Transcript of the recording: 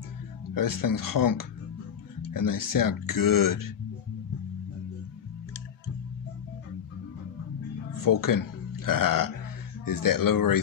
Those things honk and they sound good. Falcon. Haha. There's that livery.